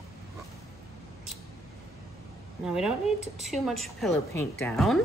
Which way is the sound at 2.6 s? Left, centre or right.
Centre.